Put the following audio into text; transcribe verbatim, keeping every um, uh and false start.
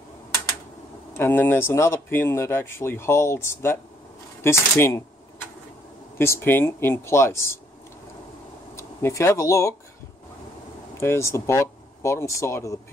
And then there's another pin that actually holds that this pin, this pin in place. And if you have a look, there's the bot, bottom side of the pin.